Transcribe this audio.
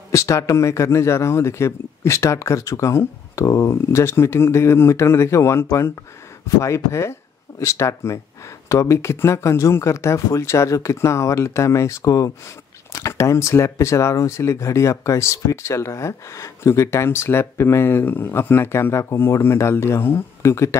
Start मैं करने जा रहा हूँ। देखिए स्टार्ट कर चुका हूँ। तो जस्ट मीटर में देखिए 1.5 है स्टार्ट में। तो अभी कितना कंज्यूम करता है फुल चार्ज और कितना आवर लेता है, मैं इसको टाइम स्लैब पे चला रहा हूँ, इसीलिए घड़ी आपका स्पीड चल रहा है, क्योंकि टाइम स्लैब पे मैं अपना कैमरा को मोड में डाल दिया हूँ, क्योंकि।